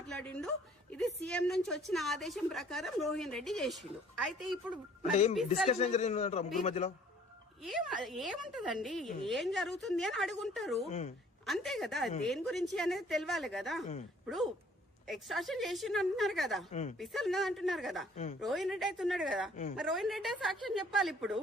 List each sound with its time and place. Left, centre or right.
0.2 s a woman's voice: centre
5.1 s a man's voice: left
7.6 s a woman's voice: centre